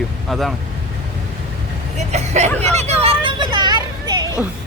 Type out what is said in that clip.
അതാണ്. ഇങ്ങനെയൊക്കെ പറഞ്ഞപ്പോ നേരത്തെ.